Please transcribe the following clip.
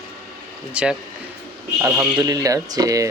যাক, আলহামদুলিল্লাহ যে।